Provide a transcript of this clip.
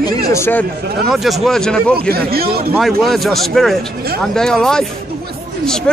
Jesus said, they're not just words in a book, you know. My words are spirit and they are life. Spirit.